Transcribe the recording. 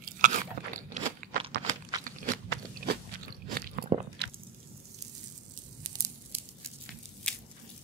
(no speech)